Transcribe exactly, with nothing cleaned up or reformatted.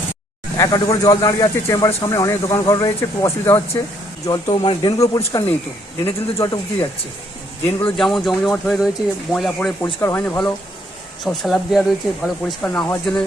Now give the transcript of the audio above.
এক হাঁটু করে জল দাঁড়িয়ে আছে। চেম্বারের সামনে অনেক দোকান ঘর রয়েছে, খুব অসুবিধা হচ্ছে। জল তো মানে ড্রেনগুলো পরিষ্কার নেই তো, ড্রেনের জন্য তো জলটা উঠে যাচ্ছে। ড্রেনগুলো যেমন জমজমাট হয়ে রয়েছে, ময়লা পড়ে পরিষ্কার হয়নি ভালো, সব স্ল্যাব দেওয়া রয়েছে, ভালো পরিষ্কার না হওয়ার জন্য।